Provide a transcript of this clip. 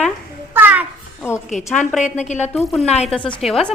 5. Okay, छान प्रयत्न केला तू. पुन्हा आहे तसंच ठेवा.